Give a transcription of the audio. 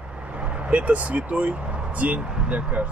Это святой день для каждого.